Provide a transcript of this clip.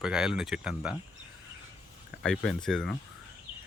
కాయలు ఉన్నాయి చెట్టు అంతా. అయిపోయింది సీజను.